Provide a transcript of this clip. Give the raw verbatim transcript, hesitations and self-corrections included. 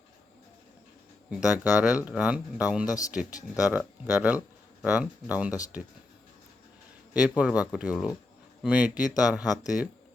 The girl ran down the street. The girl ran down the street. এরপরের বাক্যটি হলো, মেয়েটি তার হাতে।